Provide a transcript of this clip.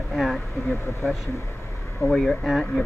At in your profession or where you're at in your